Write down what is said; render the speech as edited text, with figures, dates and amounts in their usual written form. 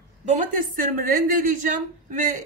Domateslerimi rendeleyeceğim ve